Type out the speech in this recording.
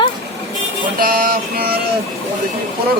ওটা আপনার 15।